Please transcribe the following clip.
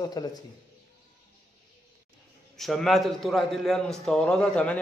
35. شماعة الطرح دي اللي هي المستوردة.